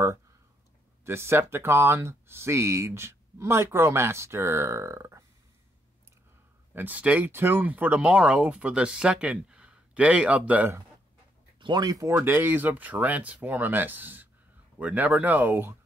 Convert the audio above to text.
Decepticon Siege Micromaster. And stay tuned for tomorrow for the second day of the 24 days of Transformimus. We never know